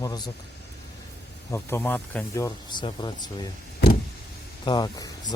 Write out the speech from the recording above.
Морозок. Автомат, кондьор, все працює. Так.